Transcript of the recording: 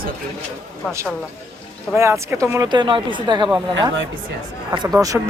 মাশাআল্লাহ। তো ভাই আজকে তো মূলত 9 পিসই দেখাবো আমরা, না? 9 পিসই আছে। আচ্ছা, দর্শক।